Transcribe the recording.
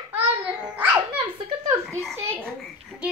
Annem sıkı tut düşecek.